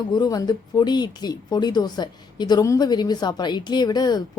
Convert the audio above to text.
குரு வந்து பொடி இட்லி, பொடி தோசை இது ரொம்ப விரும்பி சாப்பிட்றான். இட்லியை விட.